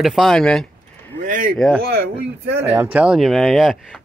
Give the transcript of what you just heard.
To find, man. Hey, boy, who you telling? Hey, I'm telling you, man. Yeah.